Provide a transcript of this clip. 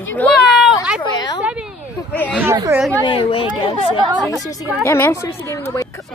Whoa! iPhone 7. Wait, are you for real giving away a Galaxy S7? Yeah, man. Seriously giving away.